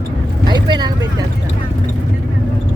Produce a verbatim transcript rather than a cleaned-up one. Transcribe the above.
అయిపోయినాక పెట్టేస్తా.